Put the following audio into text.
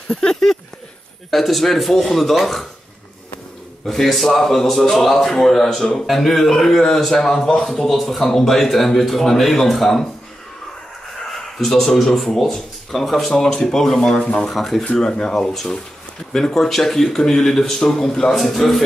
Het is weer de volgende dag. We gingen slapen, het was best wel laat geworden en zo. En nu zijn we aan het wachten totdat we gaan ontbijten en weer terug naar Nederland gaan. Dus dat is sowieso verrot. We gaan nog even snel langs die Polenmarkt, maar we gaan geen vuurwerk meer halen of zo. Binnenkort kunnen jullie de stookcompilatie terugvinden.